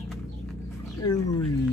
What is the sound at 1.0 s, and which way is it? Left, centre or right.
Speech, centre.